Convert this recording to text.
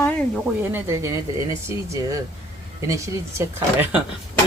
요거 얘네들, 얘네 시리즈 제 칼.